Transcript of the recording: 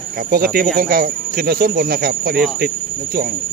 ครับปกติพวกผมก็ขึ้นมาส่วนบนนะครับ พอดีติดในช่วง